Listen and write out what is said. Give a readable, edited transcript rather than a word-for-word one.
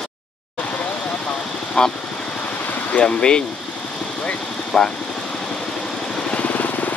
អត់វាវិញបាទ។